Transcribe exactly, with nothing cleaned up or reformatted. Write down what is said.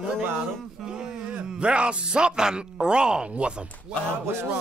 There's something wrong with them. Uh, what's wrong?